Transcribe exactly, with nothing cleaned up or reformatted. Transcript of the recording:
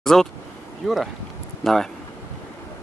Зовут? Юра. Давай.